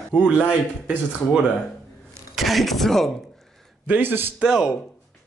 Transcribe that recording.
Hoe lijp is het geworden? Kijk dan. Deze stijl.